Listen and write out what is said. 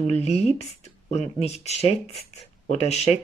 Du liebst und nicht schätzt oder schätzt.